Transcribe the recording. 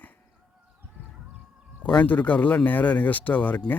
கோயம்புத்தூர்காரெல்லாம் நேராக நிகழ்ச்சியாக இருக்குங்க.